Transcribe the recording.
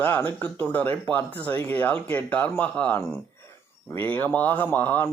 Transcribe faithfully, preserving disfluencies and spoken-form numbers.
அணுக்குத் தொண்டரைப் பார்த்து சைகையால் கேட்டார் மகான். வேகமாக மகான்.